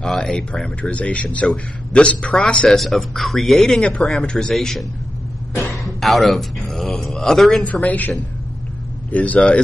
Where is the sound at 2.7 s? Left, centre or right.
Centre.